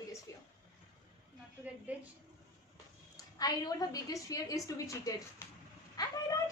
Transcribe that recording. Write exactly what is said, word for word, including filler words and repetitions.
Biggest fear. Not to get ditched. I wrote her biggest fear is to be cheated. And I write.